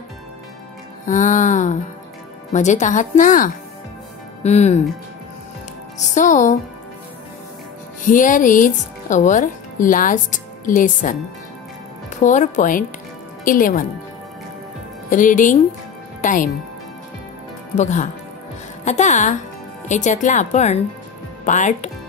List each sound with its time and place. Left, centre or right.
1.0 s speech: left
5.9 s speech: left
8.0 s speech: left
12.2 s a woman's voice: left
15.0 s speech: left
17.7 s speech: left